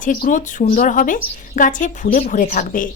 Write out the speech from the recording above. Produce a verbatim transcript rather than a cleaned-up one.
Growth সুন্দর হবে, গাছে ফুলে ভরে থাকবে।